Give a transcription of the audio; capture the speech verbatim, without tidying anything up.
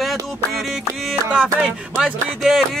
Do periquita, vem, mas que delícia.